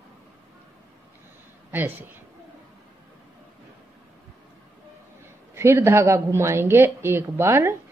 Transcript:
ऐसे। फिर धागा घुमाएंगे एक बार।